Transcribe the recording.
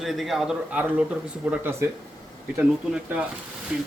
এদিকে আরো লোটোর কিছু প্রোডাক্ট আছে। এটা নতুন একটা।